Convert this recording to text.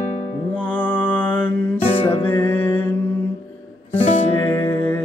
1, 7, 6.